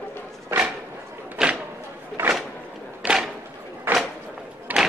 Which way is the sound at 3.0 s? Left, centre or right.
Right.